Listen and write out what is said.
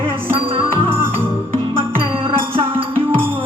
ศนา มาเจรจายั่ว